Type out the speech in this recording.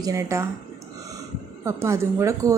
കേട്ടോ. അപ്പോൾ അതും കൂടെ.